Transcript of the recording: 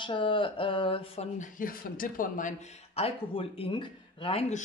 Von hier von Dippon mein Alkohol-Ink reingeschmissen.